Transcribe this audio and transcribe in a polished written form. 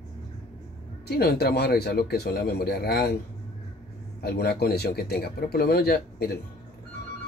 Si no entramos a revisar lo que son la memoria RAM, alguna conexión que tenga, pero por lo menos ya, mírenlo.